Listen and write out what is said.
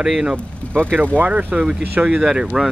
In a bucket of water so we can show you that it runs.